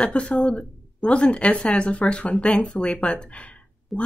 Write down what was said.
Episode wasn't as sad as the first one, thankfully, but